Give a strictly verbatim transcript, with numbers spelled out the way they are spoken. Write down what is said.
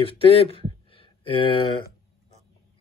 Tape. Uh,